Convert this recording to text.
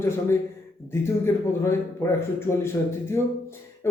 রানে দ্বিতীয় উইকেট পতন হয়, পরে 144 রানে তৃতীয়।